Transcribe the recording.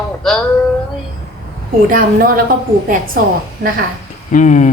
ลูกเอ้ย ปู่ดำเนาะแล้วก็ปู่แปดศอกนะคะ อืม